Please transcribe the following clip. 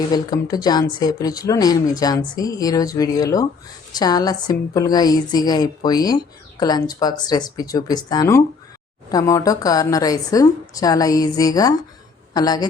Welcome to Jhansi అభిరుచులు. నేను మీ ఝాన్సీ. ఈరోజు వీడియోలో చాలా సింపుల్గా ఈజీగా అయిపోయి ఒక lunch box recipe చూపిస్తాను. Tomato corn rice చాలా ఈజీగా అలాగే.